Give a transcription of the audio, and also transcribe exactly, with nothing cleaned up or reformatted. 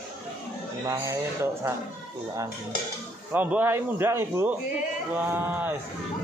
Lima ewu untuk sak tulukan. Lombok saiki mundak, Ibu. Wah.